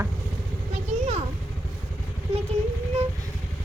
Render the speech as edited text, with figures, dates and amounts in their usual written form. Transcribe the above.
তোমার জন্য, তোমার জন্য।